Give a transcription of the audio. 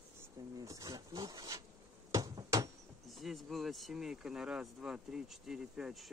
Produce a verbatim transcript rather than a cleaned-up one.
Стамеска тут. Здесь была семейка на раз, два, три, четыре, пять, шесть.